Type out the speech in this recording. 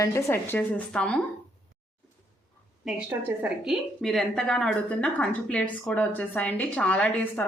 అంటే సెట్ చేసి ఇస్తాము. నెక్స్ట్ వచ్చేసరికి మీరు ఎంతగానో అడుగుతున్న కంచు ప్లేట్స్ కూడా వచ్చేసాయండి. చాలా డేస్.